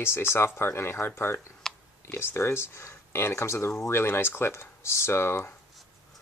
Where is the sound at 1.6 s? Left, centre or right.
Centre.